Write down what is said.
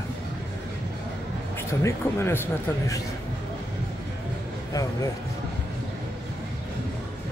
Što nikome ne smeta ništa. Evo, gledajte.